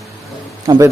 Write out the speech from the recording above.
അപ്പോൾ.